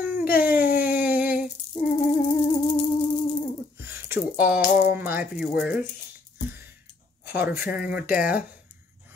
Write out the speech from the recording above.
Sunday. Ooh, to all my viewers, hard of hearing or deaf.